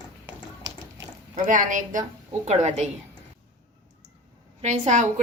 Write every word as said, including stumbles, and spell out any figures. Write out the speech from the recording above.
હવે આને એકદમ ઉકળવા દઈએ. ફ્રેન્ડ્સ, આ ઉકળી.